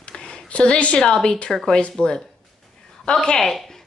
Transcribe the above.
So this should all be turquoise blue. Okay.